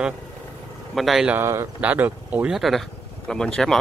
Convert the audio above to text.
Bên đây là đã được ủi hết rồi nè, là mình sẽ mở.